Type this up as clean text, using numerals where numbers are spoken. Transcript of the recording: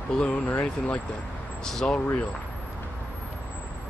Balloon or anything like that. This is all real.